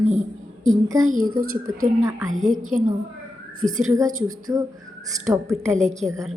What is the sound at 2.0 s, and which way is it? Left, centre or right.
Speech, centre.